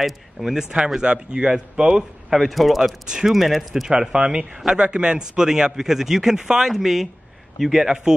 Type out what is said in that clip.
And when this timer's up, you guys both have a total of 2 minutes to try to find me. I'd recommend splitting up because if you can find me, you get a full